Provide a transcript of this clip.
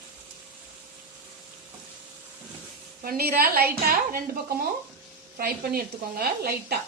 பன்னீரை லைட்டாக ரெண்டு பக்கமும் ஃப்ரை பண்ணி எடுத்துக்கோங்க. லைட்டாக.